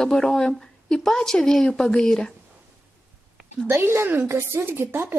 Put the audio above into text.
Kabarojom į pačią vėjų pagairę. Dailininkas irgi tapė.